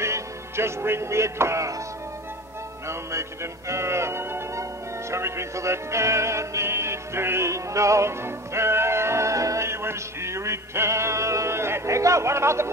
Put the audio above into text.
Just bring me a glass. Now make it an urn. Shall we drink for that any day now? Day when she returns. Edgar, what about the